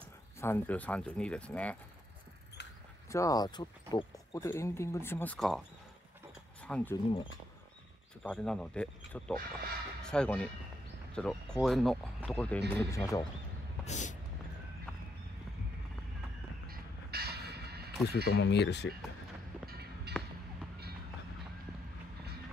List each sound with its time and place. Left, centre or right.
0.4 s speech: centre
3.1 s speech: centre
6.6 s speech: centre
8.2 s speech: centre
13.8 s vehicle: left
16.6 s music: right
18.1 s speech: left
19.7 s train: right